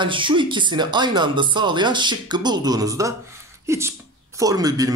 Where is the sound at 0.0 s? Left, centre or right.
Centre.